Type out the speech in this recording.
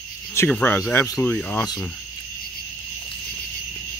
Chicken fries, absolutely awesome.